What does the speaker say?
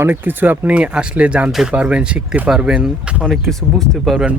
অনেক কিছু আপনি আসলে জানতে পারবেন, শিখতে পারবেন, অনেক কিছু বুঝতে পারবেন।